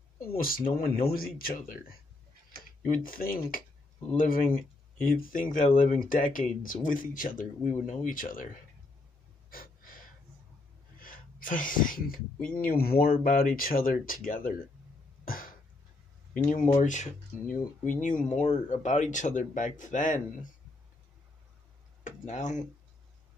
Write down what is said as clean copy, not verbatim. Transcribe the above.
Almost no one knows each other. You'd think that living decades with each other, we would know each other. If anything, we knew more about each other together. We knew more about each other back then. But now,